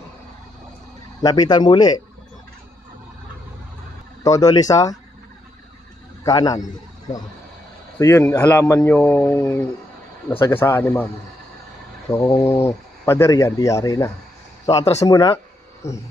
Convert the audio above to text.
Lapitan muli. Todo sa kanan. So yun, halaman yung nasagasaan ni ma'am. So kung pader yan, di yari na. So atras muna.